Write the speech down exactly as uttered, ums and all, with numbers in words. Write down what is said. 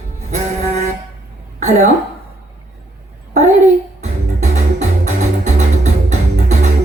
Hello, പറയടി.